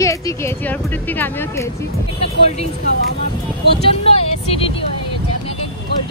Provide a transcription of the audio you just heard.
খেয়েছি খেয়েছি, অর্পটের থেকে আমিও খেয়েছি। একটা কোল্ড ড্রিঙ্কস খাওয়া, আমার প্রচন্ড অ্যাসিডিটি হয়ে গেছে, আমি আগে কোল্ড।